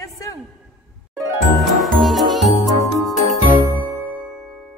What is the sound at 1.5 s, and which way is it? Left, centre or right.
Jingle, centre.